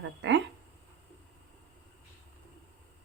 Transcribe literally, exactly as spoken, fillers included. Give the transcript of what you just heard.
ಆಗುತ್ತೆ.